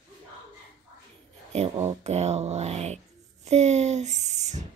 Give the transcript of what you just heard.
It will go like this.